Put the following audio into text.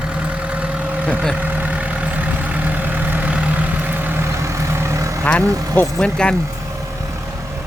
ฐาน6เหมือนกัน